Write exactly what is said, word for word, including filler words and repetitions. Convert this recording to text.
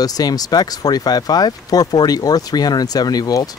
Those same specs, forty-five five, four forty, or three hundred seventy volt.